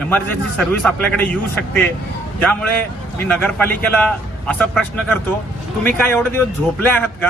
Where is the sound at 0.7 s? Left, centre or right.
Centre.